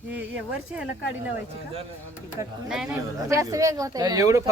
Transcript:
हे वरच्या ह्याला काडी लावायची का? नाही नाही, जास्त वेग होत. एवढं.